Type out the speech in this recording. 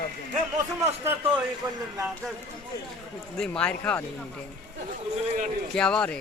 হ্যাঁ, মৌসুম মাস্টার তো এই করলেন না। তুই মায়ের খাওয়া দিবি কে আবার?